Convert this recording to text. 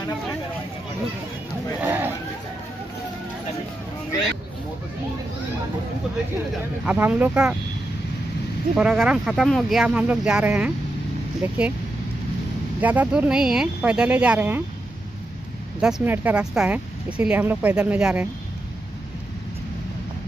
अब हम लोग का प्रोग्राम ख़त्म हो गया, अब हम लोग जा रहे हैं। देखिए ज़्यादा दूर नहीं है, पैदल ही जा रहे हैं, 10 मिनट का रास्ता है, इसीलिए हम लोग पैदल में जा रहे हैं।